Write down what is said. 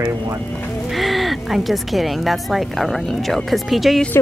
One. I'm just kidding. That's like a running joke because PJ used to